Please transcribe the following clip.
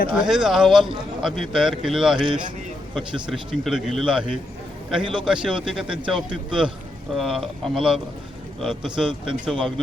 आहे, अहवाल आम्ही तयार केलेला आहे, पक्षश्रेष्ठींकडे गेलेला आहे. काही लोक असे होते का त्यांच्या बाबतीत आम्हाला तसं त्यांचं वागणं.